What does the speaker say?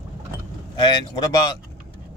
And what about